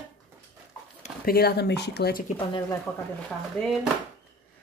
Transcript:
Peguei lá também chiclete aqui pra Nelas vai colocar dentro do carro dele.